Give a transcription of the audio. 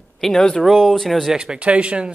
He knows the rules. He knows the expectations.